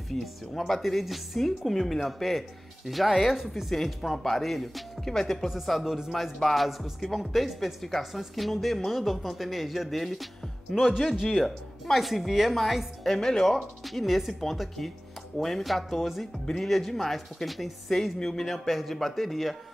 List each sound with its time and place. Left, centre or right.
0.2 s speech: centre